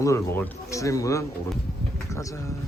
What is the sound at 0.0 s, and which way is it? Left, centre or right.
Music, centre.